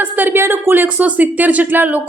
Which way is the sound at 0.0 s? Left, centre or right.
Right.